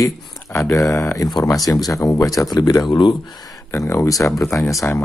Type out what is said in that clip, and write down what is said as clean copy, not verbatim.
Ada informasi yang bisa kamu baca terlebih dahulu dan kamu bisa bertanya sama.